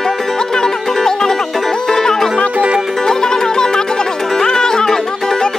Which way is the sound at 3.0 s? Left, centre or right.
Centre.